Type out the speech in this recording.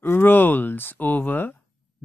Rolls over.